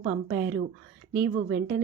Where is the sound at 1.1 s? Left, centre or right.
Right.